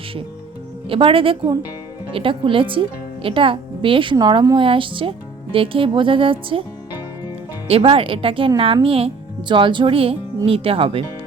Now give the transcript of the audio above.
এবারে দেখুন এটা খুলেছি, এটা বেশ নরম হয়ে আসছে, দেখেই বোঝা যাচ্ছে। এবার এটাকে নামিয়ে জল ঝরিয়ে নিতে হবে।